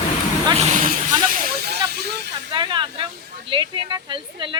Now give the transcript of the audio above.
But మనము వచ్చినప్పుడు సరదాగా అందరం లేట్ అయినా కలిసి వెళ్ళడం.